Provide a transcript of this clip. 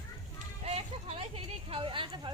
একটা ফালাই সেইটাই খাও, আর একটা।